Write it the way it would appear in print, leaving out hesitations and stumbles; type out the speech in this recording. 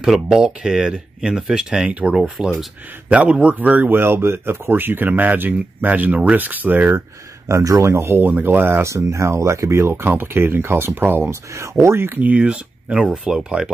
Put a bulkhead in the fish tank toward it overflows. That would work very well, but of course you can imagine the risks there, drilling a hole in the glass and how that could be a little complicated and cause some problems. Or you can use an overflow pipe.